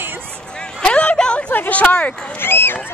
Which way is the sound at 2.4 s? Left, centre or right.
Left.